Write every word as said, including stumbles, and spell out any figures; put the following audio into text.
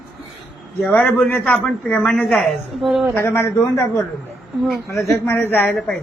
जेवायला बोलणे तर आपण प्रेमाने जायचं. बरोबर आहे. आता मला दोनदा बोलवलं, हो. मला जग मला जायला पाहिजे.